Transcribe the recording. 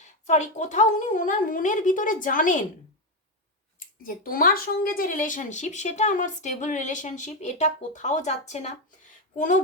Sorry, কোথাও উনি ওনার মনের ভিতরে জানেন যে তোমার সঙ্গে যে রিলেশনশিপ সেটা আমার স্টেবল রিলেশনশিপ, এটা কোথাও যাচ্ছে না, কোনো।